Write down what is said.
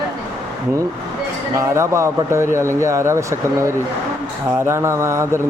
ആരാ പാവപ്പെട്ടവർ, അല്ലെങ്കിൽ ആരാ വിശക്കുന്നവർ, ആരാണ് അനാഥർ?